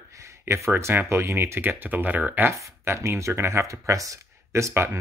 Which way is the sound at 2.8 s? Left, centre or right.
Right.